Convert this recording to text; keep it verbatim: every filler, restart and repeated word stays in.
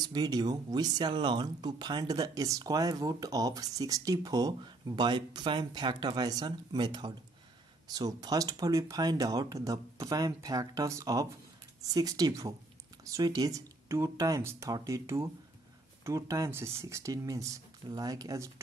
This video we shall learn to find the square root of sixty-four by prime factorization method. So first of all we find out the prime factors of sixty-four. So it is two times thirty-two, two times sixteen means like as